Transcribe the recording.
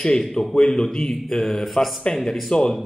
Scelto quello di far spendere i soldi.